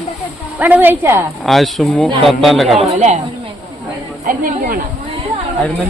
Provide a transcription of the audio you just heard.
വേണം കഴിച്ചാ? ആശുമു താത്താന്റെ കട. അല്ലേ? അരിനെല്ലിക്ക വേണം.